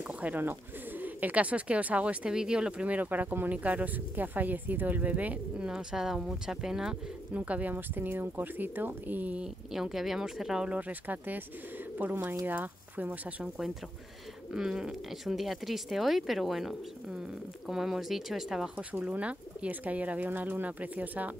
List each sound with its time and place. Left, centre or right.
0.0 s bird: right
0.4 s speech: right; by 7.0 s centre
7.3 s speech: right
7.7 s speech: right
9.4 s speech: centre
10.7 s speech: right
14.5 s speech: centre
18.8 s speech: right